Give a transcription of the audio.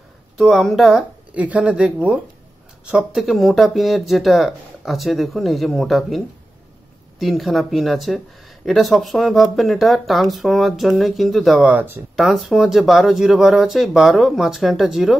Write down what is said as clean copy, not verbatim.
তো আমরা এখানে দেখব সব থেকে মোটা পিনের যেটা আছে, দেখুন এই যে মোটা পিন, তিনখানা পিন আছে। এটা সবসময় ভাববেন এটা ট্রান্সফরমার জন্যই কিন্তু দেওয়া আছে। ট্রান্সফরমার যে 12 0 12 আছে, এই 12 মাঝখানটা 0।